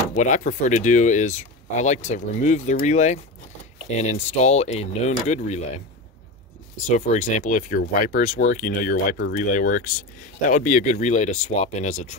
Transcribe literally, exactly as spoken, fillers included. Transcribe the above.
What I prefer to do is I like to remove the relay and install a known good relay. So for example, if your wipers work, you know your wiper relay works, that would be a good relay to swap in as a